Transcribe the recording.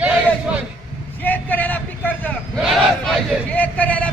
शेतकऱ्याला पीक कर्ज, शेतकऱ्याला.